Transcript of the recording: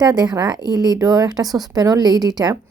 দেখরা, ই লিডর একটা সসপ্যানর লিড ইটা।